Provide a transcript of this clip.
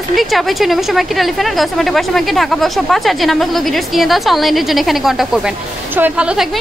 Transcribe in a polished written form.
4/6 নমস্কার market, elephant Gausia market, বাসা market, Dhaka 205। আর যে নাম্বারগুলো ভিডিওস কিনে দেওয়া অনলাইনের জন্য এখানে কন্ট্যাক্ট করবেন। সবাই ভালো থাকবেন।